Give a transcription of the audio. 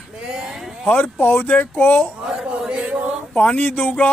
हर पौधे को पानी दूंगा।